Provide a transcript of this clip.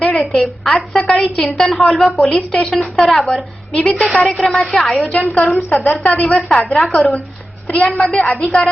येथे आज सकाळी चिंतन हॉल व पोलीस स्टेशन स्तरावर विविध कार्यक्रमाचे आयोजन करून सदरचा दिवस साजरा करून स्त्रियांमध्ये अधिकार.